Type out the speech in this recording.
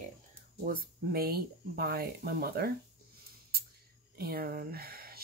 Was made by my mother, and